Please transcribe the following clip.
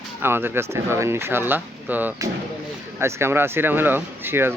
আমাদের কাছ থেকে পাবেন ইনশাআল্লাহ। তো আজকে আমরা আসছিলাম হলো সিরাজ।